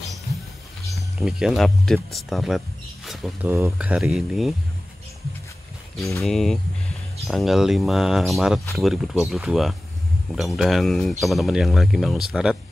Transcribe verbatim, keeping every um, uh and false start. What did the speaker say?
Demikian update Starlet untuk hari ini. Ini tanggal lima Maret dua ribu dua puluh dua. Mudah-mudahan teman-teman yang lagi bangun Starlet.